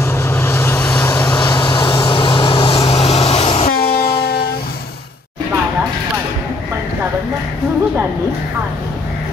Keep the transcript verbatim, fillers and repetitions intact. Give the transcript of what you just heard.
बारा वाजून पंचावन्न मिनिटांनी आहे.